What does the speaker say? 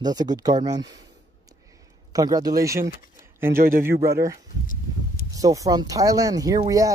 That's a good card, man. Congratulations. Enjoy the view, brother. So from Thailand, here we have.